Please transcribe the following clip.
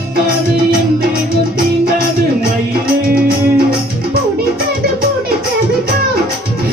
என் தேகம் தீண்டாது மயிலே. பிடித்தது பிடித்தது தான்.